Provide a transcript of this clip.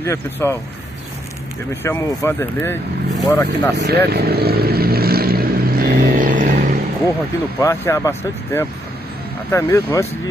Dia, pessoal. Eu me chamo Vanderlei, moro aqui na sede e corro aqui no parque há bastante tempo, até mesmo antes de